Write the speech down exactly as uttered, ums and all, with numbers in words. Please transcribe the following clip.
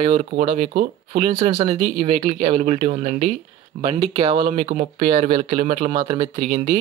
వరకు కూడా మీకు ఫుల్ ఇన్సూరెన్స్ అనేది ఈ వెహికల్కి అవైలబిలిటీ ఉందండి. బండి కేవలం మీకు ముప్పై ఆరు వేల కిలోమీటర్లు మాత్రమే తిరిగింది.